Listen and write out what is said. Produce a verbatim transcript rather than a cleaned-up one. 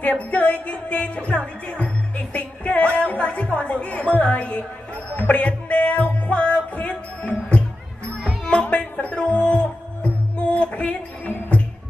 เจ็บใจจริง เปล่าจริง ๆไอ้สิงแก้ว ฟังฉันก่อนสิพี่ ไม่ เปลี่ยนแนวความคิด มาเป็นศัตรู งูพิษ